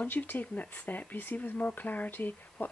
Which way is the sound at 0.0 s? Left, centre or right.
Left.